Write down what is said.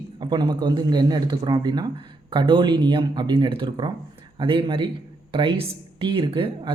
அப்போ நமக்கு வந்து இங்கே என்ன எடுத்துக்கிறோம் அப்படின்னா கடோலினியம் அப்படின்னு எடுத்துருக்குறோம். அதே மாதிரி ட்ரைஸ் டி இருக்குது.